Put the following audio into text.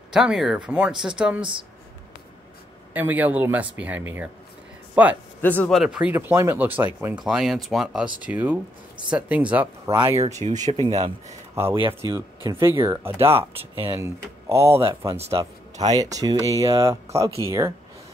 Tom here from Lawrence Systems, and we got a little mess behind me here. But this is what a pre-deployment looks like when clients want us to set things up prior to shipping them. We have to configure, adopt, and all that fun stuff. Tie it to a cloud key here.